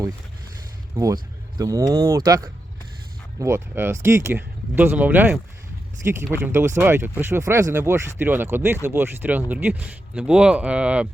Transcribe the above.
Вот. Тому так. Вот. Скільки дозамовляємо, скільки потім довисилають. От прийшли фрези, не було шестеренок одних, не було шестеренок других, не було.